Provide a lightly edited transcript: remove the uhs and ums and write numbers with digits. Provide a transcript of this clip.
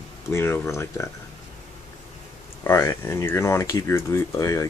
Lean it over like that. Alright, and you're going to want to keep your glue,